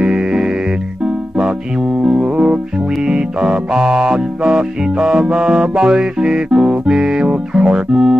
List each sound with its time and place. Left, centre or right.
0.0 s music: right